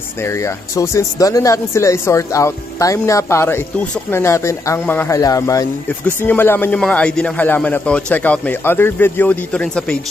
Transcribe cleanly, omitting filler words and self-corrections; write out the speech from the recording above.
Vallisneria. So since done na natin sila i-sort out, time na para itusok na natin ang mga halaman. If gusto niyo malaman yung mga ID ng halaman na to, check out my other video dito rin sa page.